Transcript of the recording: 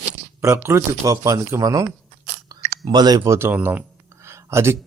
ప్రకృతి కోపానికి మనం బలైపోతూ ఉన్నాం. అది.